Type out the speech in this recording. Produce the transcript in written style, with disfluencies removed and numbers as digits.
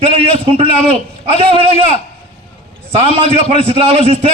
తెలియజేసుకుంటున్నాము. అదేవిధంగా సామాజిక పరిస్థితులు ఆలోచిస్తే.